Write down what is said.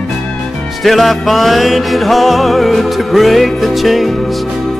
Still I find it hard to break the chains.